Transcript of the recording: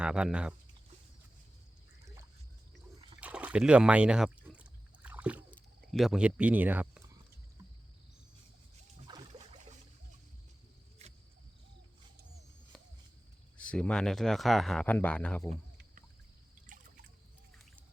5,000นะครับ เป็นเรือใหม่นะครับ เรือเพิ่งเฮ็ดปีนี้นะครับ ซื้อมาในราคา5,000 บาทนะครับผม